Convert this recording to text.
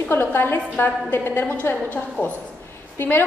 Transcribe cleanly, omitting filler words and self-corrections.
Locales va a depender mucho de muchas cosas. Primero,